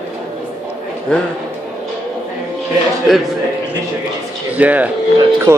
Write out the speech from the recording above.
Yeah. Yeah. Cool.